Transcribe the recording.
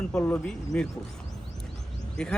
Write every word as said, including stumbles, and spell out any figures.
Pallavi, Mirpur. এখানে।